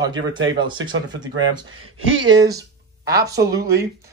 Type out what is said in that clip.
Give or take about 650 grams. He is absolutely